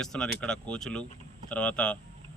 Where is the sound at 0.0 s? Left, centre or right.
Centre.